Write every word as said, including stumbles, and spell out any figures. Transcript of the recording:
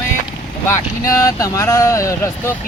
વાંકીને તમારો રસ્તો.